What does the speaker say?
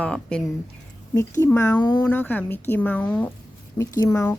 เป็น มิกกี้เมาส์เนาะค่ะมิกกี้เมาส์มิกกี้เมาส์